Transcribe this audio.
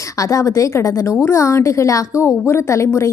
அதாவது கடந்த 100 ஆண்டுகளாக ஒவ்வொரு தலைமுறை.